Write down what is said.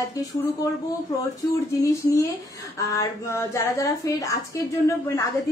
আজকে শুরু করব প্রচুর জিনিস নিয়ে। আর যারা যারা ফের আজকের জন্য, মানে আগের দিন।